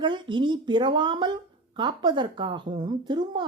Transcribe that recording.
இனி பிறவாமல் காப்பதற்காகவும்.